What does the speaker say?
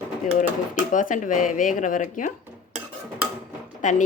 இது ஒரு 50% வேகிற வரைக்கும் தண்ணி.